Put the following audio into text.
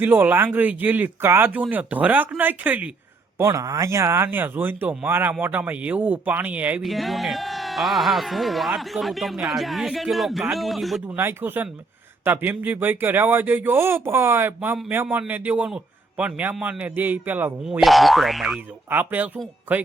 Kilo લાંગરી jelly કાજુ ને ધરાક નાખેલી. પણ અહીંયા આને જોઈને તો મારા મોઢામાં એવું પાણી આવી ગયું ને, આ હા, શું વાત કરું તમને. આ 20 કિલો કાજુની બધું નાખ્યું છે ને, તા ભીમજીભાઈ કે રહેવા દેજો ઓ ભાઈ, મહેમાનને દેવાનું. પણ મહેમાનને દે એ પેલા હું એક બુકડો મારી જાઉં. આપણે શું ખાઈ.